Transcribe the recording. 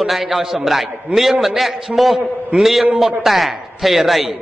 នឯងឲ្យសម្រេច។ នាងម្នាក់ឈ្មោះនាងមុតតាថេរី។